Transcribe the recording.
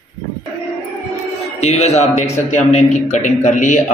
जी बस आप देख सकते हैं हमने इनकी कटिंग कर ली है।